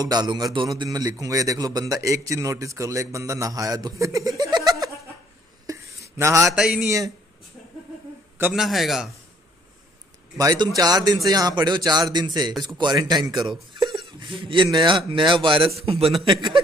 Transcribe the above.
डालूंगा, दोनों दिन में लिखूंगा, ये देख लो बंदा, एक चीज नोटिस कर लो, एक बंदा नहाया दो नहाता ही नहीं है, कब नहाएगा भाई? तुम 4 दिन से यहाँ पड़े हो, 4 दिन से, इसको क्वारंटाइन करो। ये नया नया वायरस बनाएगा।